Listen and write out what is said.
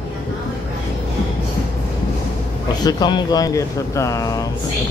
O, so come going dito down.